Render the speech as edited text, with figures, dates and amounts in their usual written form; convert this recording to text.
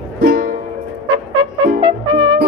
(no speech)